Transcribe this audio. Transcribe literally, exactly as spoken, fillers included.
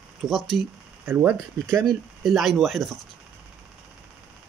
تغطي الوجه بالكامل إلا عين واحدة فقط.